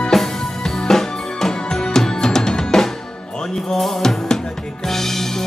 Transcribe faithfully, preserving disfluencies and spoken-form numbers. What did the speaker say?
Ogni volta che canto.